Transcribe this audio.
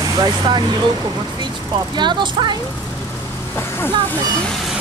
Wij staan hier ook op het fietspad. Ja, dat is fijn. Laat lekker.